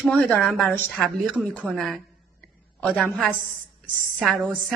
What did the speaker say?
ماه دارن براش تبلیغ می‌کنن. آدم ها از سراسر.